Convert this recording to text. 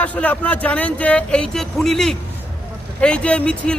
আসলে আপনারা জানেন যে এই যে খুনি লীগ, এই যে মিছিল।